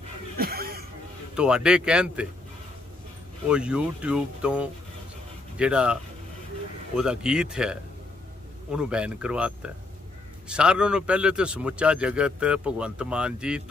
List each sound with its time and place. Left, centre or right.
0.4 s a sound: right
1.3 s a man's voice: centre
3.4 s a man's voice: centre
7.0 s a man's voice: centre